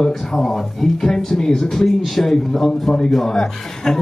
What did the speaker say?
Worked hard. He came to me as a clean-shaven, unfunny guy. And